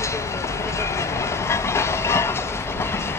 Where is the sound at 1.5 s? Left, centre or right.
Left.